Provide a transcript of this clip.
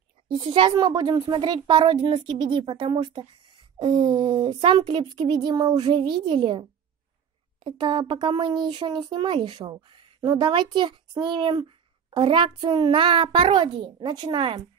И сейчас мы будем смотреть пародию на Скибиди, потому что сам клип Скибиди мы уже видели. Это пока мы еще не снимали шоу. Но давайте снимем реакцию на пародии. Начинаем.